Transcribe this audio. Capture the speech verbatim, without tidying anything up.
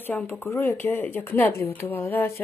Я вам покажу, як я як кнедлі готувала. Зараз я.